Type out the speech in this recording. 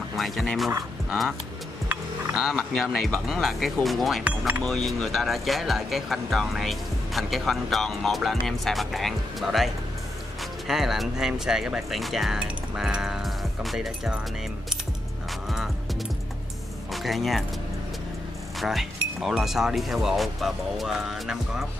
Mặt ngoài cho anh em luôn. Đó. Đó, mặt nhôm này vẫn là cái khuôn của F150 nhưng người ta đã chế lại cái khoanh tròn này thành cái khoanh tròn. Một là anh em xài bạc đạn vào đây, hai là anh em xài cái bạc đạn trà mà công ty đã cho anh em. Đó. Ok nha. Rồi, bộ lò xo đi theo bộ và bộ 5 con ốc.